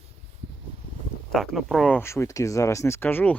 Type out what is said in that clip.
Так, ну про швидкість зараз не скажу.